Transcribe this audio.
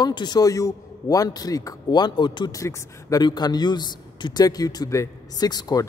I'm going to show you one trick, one or two tricks that you can use to take you to the 6 chord.